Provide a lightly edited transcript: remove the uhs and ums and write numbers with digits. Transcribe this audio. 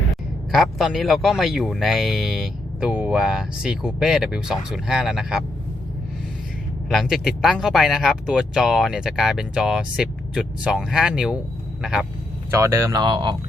ครับ ตอนนี้เราก็มาอยู่ในตัว C Coupe W205 แล้วนะครับ หลังจากติดตั้งเข้าไปนะครับ ตัวจอเนี่ยจะกลายเป็นจอ 10.25 นิ้วนะครับ จอเดิมเราเอาออก